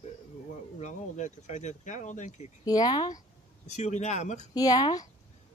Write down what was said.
Hoe lang al? 30, 35 jaar al, denk ik. Ja? Een Surinamer. Ja?